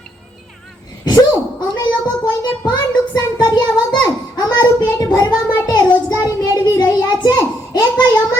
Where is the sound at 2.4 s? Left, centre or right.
Left.